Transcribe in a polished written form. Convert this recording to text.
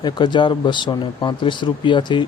1235 રૂપિયાથી.